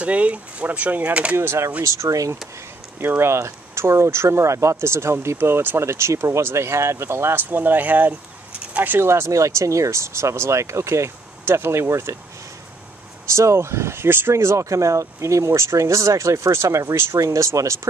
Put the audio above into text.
Today, what I'm showing you how to do is how to restring your Toro trimmer. I bought this at Home Depot. It's one of the cheaper ones they had, but the last one that I had actually lasted me like 10 years. So I was like, okay, definitely worth it. So your string has all come out. You need more string. This is actually the first time I've restringed this one. It's